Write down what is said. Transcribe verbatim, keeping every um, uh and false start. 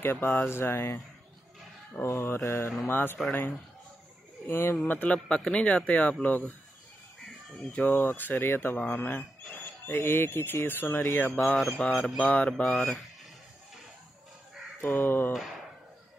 के पास जाएं और नमाज़ पढ़ें। ये मतलब पक नहीं जाते आप लोग, जो अक्सरियत अवाम है, एक ही चीज़ सुन रही है बार बार बार बार। तो।